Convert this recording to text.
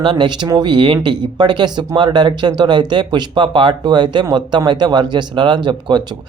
Next movie ఏంటి? ఇప్పటికే సుకుమార్ డైరెక్షన్తో అయితే పుష్ప పార్ట్ 2 అయితే మొత్తం అయితే వర్క్ చేస్తున్నారు అని చెప్పుకోవచ్చు.